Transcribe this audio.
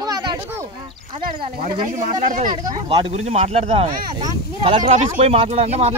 అది అడుగు, అది అడగాలి. వాటి గురించి మాట్లాడతా, కలెక్టర్ ఆఫీస్ పోయి మాట్లాడంటే.